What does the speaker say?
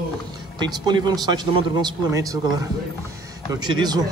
Tem disponível no site da Madrugão Suplementos, viu, galera? Eu utilizo